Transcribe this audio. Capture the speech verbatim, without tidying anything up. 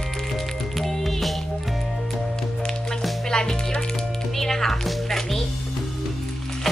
นี่ มันเป็นลายมิกกี้ปะนี่นะคะแบบนี้